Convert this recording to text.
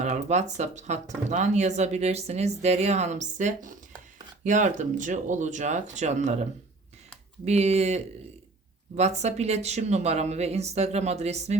WhatsApp hattımdan yazabilirsiniz. Derya Hanım size yardımcı olacak canlarım. Bir WhatsApp iletişim numaramı ve Instagram adresimi.